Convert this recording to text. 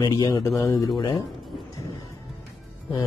മേടിക്കാൻ കിട്ടുന്നതാണ് ഇതിലൂടെ.